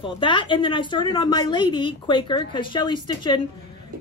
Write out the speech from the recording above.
That, and then I started on my Lady Quaker because Shelly Stitchin'